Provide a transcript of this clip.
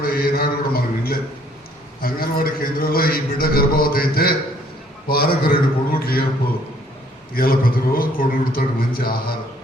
ఏనాడు కూడా మనం వినలే. అంగన్వాడీ కేంద్రంలో ఈ బిడ్డ గర్భవతి అయితే వారకు 2 కోడిగుడ్లు ఇవ్వకపోదు. ఇవాళ ప్రతిరోజు కోడిగుడ్డుతో మంచి ఆహారం.